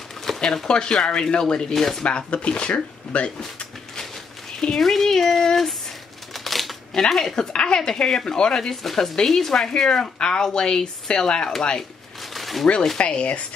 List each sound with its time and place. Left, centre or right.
0.2 s a sound: centre
0.7 s speech: left
1.7 s speech: centre
2.0 s speech: left
4.7 s speech: centre
6.3 s a sound: centre
6.9 s speech: centre
8.8 s speech: centre
10.1 s speech: left
12.4 s a sound: centre
12.9 s speech: left